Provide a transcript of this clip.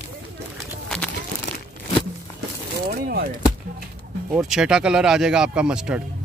और छठा कलर आ जाएगा आपका मस्टर्ड।